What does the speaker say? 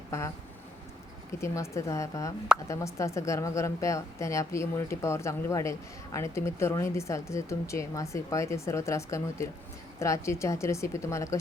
पहा किती मस्त चहा पहा. आता मस्त असं गरमागरम प्या, त्याने आपली इम्युनिटी पॉवर चांगली वाढेल आणि तुम्ही तरुणही दिसाल, तसेच तुमचे मासिक पाळीतील सर्व त्रास कमी होतील. तर आजची चहाची रेसिपी तुम्हाला कशी